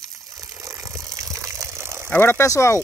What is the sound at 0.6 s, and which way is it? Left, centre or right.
Water, right.